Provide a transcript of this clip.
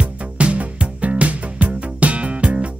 (no speech)